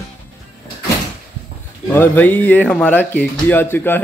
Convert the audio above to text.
और भाई ये हमारा केक भी आ चुका है।